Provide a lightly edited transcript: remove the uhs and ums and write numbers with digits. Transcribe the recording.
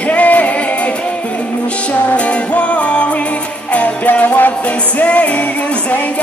Hey, but you shouldn't worry about what they say, 'cause they